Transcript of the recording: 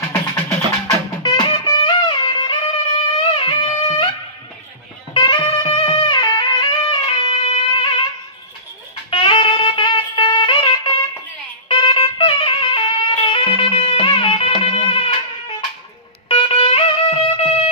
(no speech)